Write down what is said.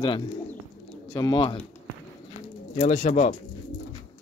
كم واحد. يلا شباب.